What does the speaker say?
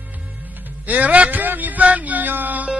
Èrè kí ni fẹ́ nìyàn.